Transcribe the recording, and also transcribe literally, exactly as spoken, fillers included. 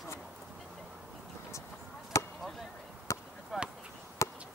Fitbit, Espresso and Keurig. Two five.